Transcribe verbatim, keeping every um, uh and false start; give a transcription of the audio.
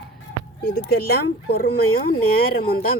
இதுக்கெல்லாம் பொறுமையும் நேரமும் தான்.